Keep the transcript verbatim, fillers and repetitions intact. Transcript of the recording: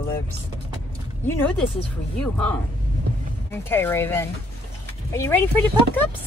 Lips. You know this is for you, huh? Okay, Raven. Are you ready for the pup cups?